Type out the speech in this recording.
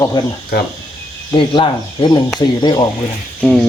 เพิ่นน่ะ ครับ เลขล่างคือ14ได้ออกมือนั้น